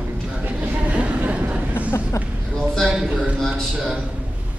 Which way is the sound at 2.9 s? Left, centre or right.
Centre.